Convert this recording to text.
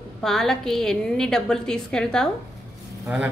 పాలకి ఎన్ని డబ్బులు తీసుకెళ్తావు?